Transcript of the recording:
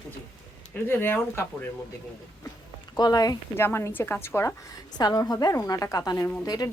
জি, এটা যে রেয়ন কাপড়ের মধ্যে কিন্তু। গলায় জামার নিচে কাজ করা, সালোয়ার হবে আর ওনাটা কাতানের মধ্যে। এটা।